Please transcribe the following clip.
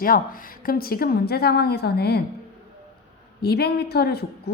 그럼 지금 문제 상황에서는 200m를 줬고.